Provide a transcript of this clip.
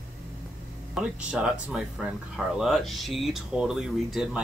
I want to shout out to my friend Carla. She totally redid my